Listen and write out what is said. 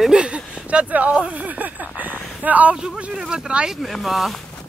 Schatz, hör auf. Hör auf, du musst wieder übertreiben immer.